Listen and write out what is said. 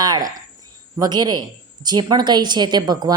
વગેરે જે પણ કંઈ છે તે ભગવાન.